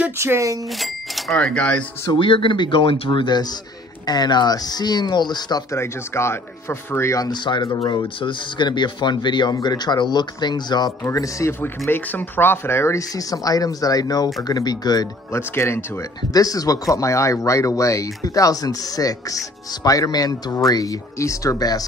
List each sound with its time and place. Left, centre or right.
0.2 s speech: right
0.7 s speech: centre
2.1 s speech: left
4.0 s speech: left
5.7 s speech: left
7.2 s speech: left
8.2 s speech: left
11.1 s speech: left
11.9 s speech: left
13.1 s speech: left
15.3 s speech: left
16.3 s speech: left